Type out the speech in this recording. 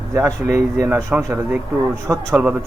যে আসলে এই যে না সংসারে যে একটু সচ্ছলভাবে।